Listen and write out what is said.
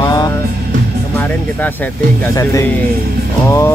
Kemarin kita setting dan setting. Tuning. Oh.